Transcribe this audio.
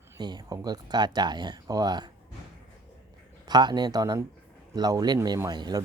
นี่ผมก็กล้าจ่ายฮะเพราะว่า พระเนี่ยตอนนั้นเราเล่นใหม่ๆเรา